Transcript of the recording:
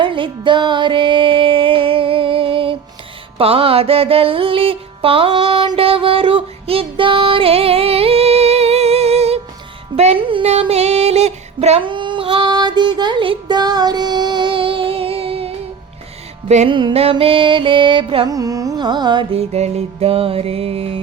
ಪಾದದಲ್ಲಿ ಪಾಂಡವರು ಇದ್ದಾರೆ, ಬೆನ್ನ ಮೇಲೆ ಬ್ರಹ್ಮಾದಿಗಳಿದ್ದಾರೆ, ಬೆನ್ನ ಮೇಲೆ ಬ್ರಹ್ಮಾದಿಗಳಿದ್ದಾರೆ.